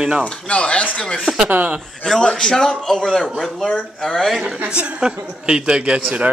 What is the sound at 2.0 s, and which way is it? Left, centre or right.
A man's voice, centre.